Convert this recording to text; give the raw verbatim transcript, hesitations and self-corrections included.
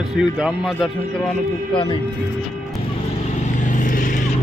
શિવધામમાં દર્શન કરવાનું ચૂકતા નહીં.